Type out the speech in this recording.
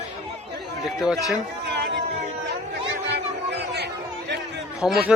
দেখতে পাচ্ছেন। সমস্ত।